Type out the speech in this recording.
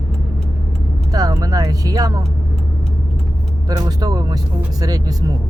Та, оминаючи яму, перелаштовуємось у середню смугу.